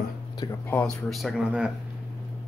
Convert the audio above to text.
Take a pause for a second on that.